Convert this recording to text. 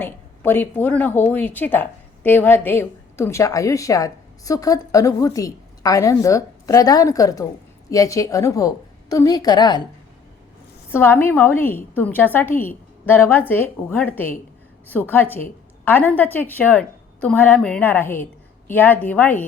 परिपूर्ण होऊ इच्छिता तेव्हा देव तुमच्या आयुष्यात सुखद अनुभूती, आनंद प्रदान करतो. याचे अनुभव तुम्ही कराल. स्वामी माऊली तुमच्यासाठी दरवाजे उघडते. सुखाचे, आनंदाचे क्षण तुम्हाला मिळणार आहेत या दिवाळीत.